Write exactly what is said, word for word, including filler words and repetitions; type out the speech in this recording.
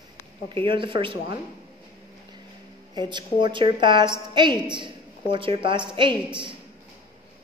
Okay, you're the first one. It's quarter past eight. Quarter past eight.